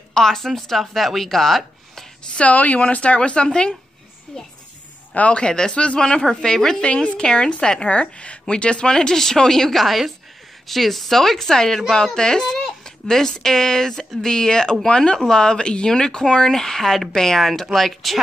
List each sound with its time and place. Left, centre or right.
0.1 s speech: centre
2.3 s a woman's voice: left; by 4.5 s centre
5.1 s speech: left
5.4 s a woman's voice: left
6.8 s a woman's voice: left
9.1 s a woman's voice: centre